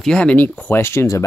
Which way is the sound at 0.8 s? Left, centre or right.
Left.